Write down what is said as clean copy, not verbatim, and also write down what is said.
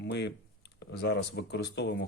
Ми зараз використовуємо.